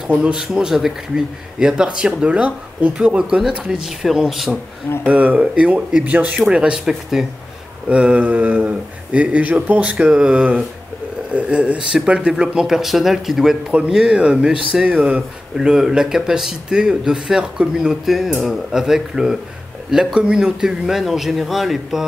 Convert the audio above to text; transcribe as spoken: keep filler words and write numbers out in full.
En osmose avec lui. Et à partir de là, on peut reconnaître les différences Ouais. euh, et, on- et bien sûr les respecter. Euh, et, et je pense que euh, c'est pas le développement personnel qui doit être premier, euh, mais c'est euh, le- la capacité de faire communauté euh, avec le, la communauté humaine en général et pas.